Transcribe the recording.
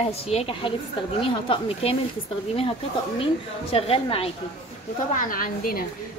الشياكه، حاجة تستخدميها طقم كامل، تستخدميها كطقمين شغال معاكي. وطبعا عندنا.